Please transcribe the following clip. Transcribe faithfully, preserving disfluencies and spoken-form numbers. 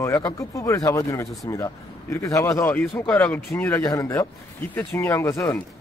약간 끝부분을 잡아주는 게 좋습니다. 이렇게 잡아서 이 손가락을 균일하게 하는데요. 이때 중요한 것은